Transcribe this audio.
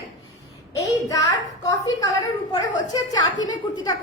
এই dark coffee কালারের উপরে হচ্ছে চা থিমের কুর্তিটা।